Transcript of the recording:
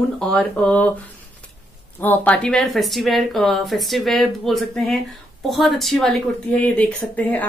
और party wear, festive wear बोल सकते हैं। बहुत अच्छी वाली कुर्ती है, ये देख सकते हैं।